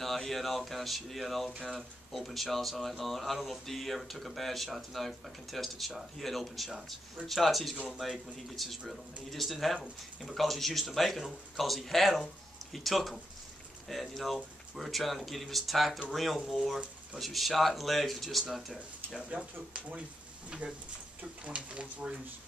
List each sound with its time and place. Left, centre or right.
0.0 s speech: centre
18.4 s speech: centre
19.3 s speech: right